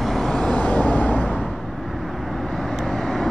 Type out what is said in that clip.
(no speech)